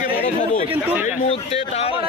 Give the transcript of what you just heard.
বড় খবর এই মুহূর্তে তার।